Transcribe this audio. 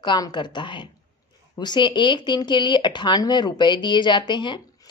काम करता है। उसे एक दिन के लिए 98 रुपये दिए जाते हैं।